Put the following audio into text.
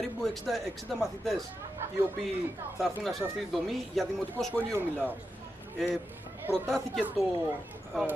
Περίπου 60 μαθητές οι οποίοι θα έρθουν σε αυτή τη δομή, για δημοτικό σχολείο μιλάω. Προτάθηκε το